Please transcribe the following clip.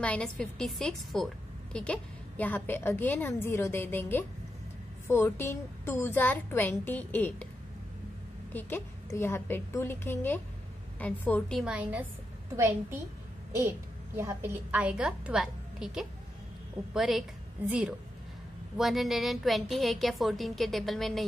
Minus 56 4, ठीक है। यहाँ पे अगेन हम 0 दे देंगे। 14 2 जार 28, ठीक है, तो यहाँ पे 2 लिखेंगे एंड 40 माइनस 28 यहाँ पे आएगा 12, ठीक है, ऊपर एक 0। 120 है क्या 14 के टेबल में? नहीं।